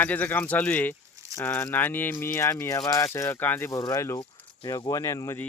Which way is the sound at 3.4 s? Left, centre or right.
Left.